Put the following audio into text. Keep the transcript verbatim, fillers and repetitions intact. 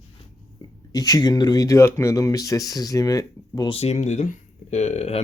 İki gündür video atmıyordum. Bir sessizliğimi bozayım dedim. Ee, hem